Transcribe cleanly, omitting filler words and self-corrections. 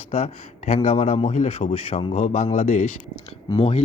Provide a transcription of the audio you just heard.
ঠেঙ্গামারা মহিলা সবুজ সংঘ, বাংলাদেশ মহিলা।